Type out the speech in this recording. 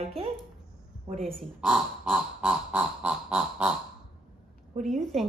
Like it? What is he? What do you think?